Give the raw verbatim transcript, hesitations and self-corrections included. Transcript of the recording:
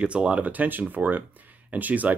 Gets a lot of attention for it. And she's like,